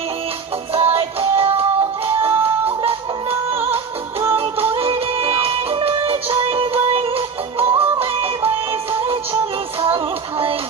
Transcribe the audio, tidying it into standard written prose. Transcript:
Dài theo theo đất nước, đường tôi đi nơi tranh vênh, có mây bay dưới chân giang thành.